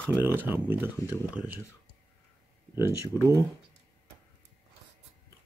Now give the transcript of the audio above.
카메라가 잘 안 보인다. 손 때문에 가려져서. 이런 식으로.